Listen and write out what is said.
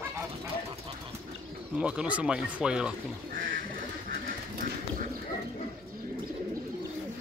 Numai că nu se mai înfoaie el acum.